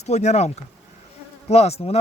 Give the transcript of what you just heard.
Розплодня рамка. Класно, вона.